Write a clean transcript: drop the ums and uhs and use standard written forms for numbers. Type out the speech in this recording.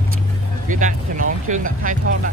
វាដាក់ចំណងជើងដាក់ title ដាក់។